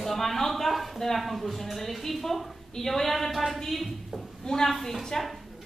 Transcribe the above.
Toma nota de las conclusiones del equipo y yo voy a repartir una ficha.